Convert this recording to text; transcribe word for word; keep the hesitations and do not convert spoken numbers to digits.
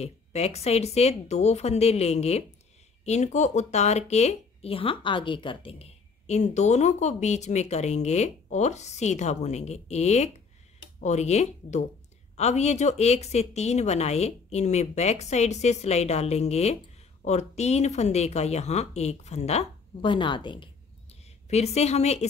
Back side से दो फंदे लेंगे, इनको उतार के यहाँ आगे कर देंगे, इन दोनों को बीच में करेंगे और सीधा बुनेंगे, एक और ये दो। अब ये जो एक से तीन बनाए इनमें बैक साइड से सिलाई डालेंगे और तीन फंदे का यहाँ एक फंदा बना देंगे। फिर से हमें इस